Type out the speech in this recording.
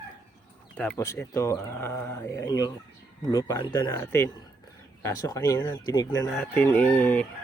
Tapos ito, ayan yung blue panda natin. Kaso kanina tinignan natin eh.